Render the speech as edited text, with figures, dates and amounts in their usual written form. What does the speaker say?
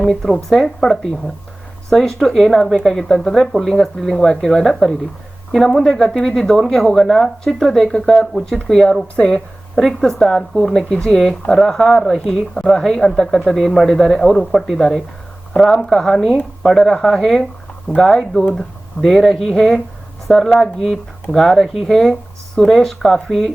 नियमित रूप से पढ़ती हूँ. ಸೊ ಇಷ್ಟು ಏನಾಗಬೇಕಾಗಿತ್ತು ಅಂತಂದ್ರೆ ಪುಲ್ಲಿಂಗ ಸ್ತ್ರೀಲಿಂಗ ವಾಕ್ಯಗಳನ್ನ ಬರೀರಿ. ಇನ್ನು ಮುಂದೆ ಗತಿವಿಧಿ ದೋನ್ಗೆ ಹೋಗೋಣ. चित्र देखकर उचित क्रिया रूप से रिक्त स्थान पूर्ण कीजिए. रहा, रही, रहै ಅಂತಕ್ಕಂಥದ್ದು ಏನ್ ಮಾಡಿದ್ದಾರೆ ಅವರು ಕೊಟ್ಟಿದ್ದಾರೆ. राम कहानी पढ़ रहा है, गाय दूध दे रही है, सरला गीत गा रही है, सुरेश काफी.